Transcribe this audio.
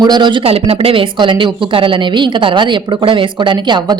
మూడో రోజు కలిపినప్పుడే వేసుకోవాలండి ఉప్పు కారాలు అనేవి. ఇంకా తర్వాత ఎప్పుడు కూడా వేసుకోవడానికి అవ్వదు.